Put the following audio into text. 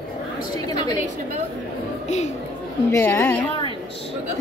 What's she gonna be? Combination of both. Yeah. Orange.